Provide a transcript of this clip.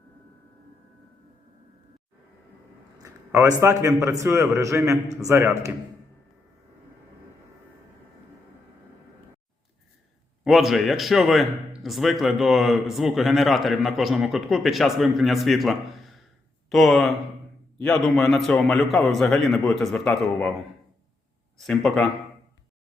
А ось так він працює в режимі зарядки. Отже, якщо ви звикли до звуку генераторів на кожному кутку під час вимкнення світла, то я думаю, на цього малюка ви взагалі не будете звертати увагу. Всім пока!